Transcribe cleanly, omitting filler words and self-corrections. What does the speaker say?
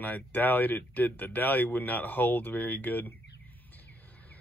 I dallied it, the dally would not hold very good.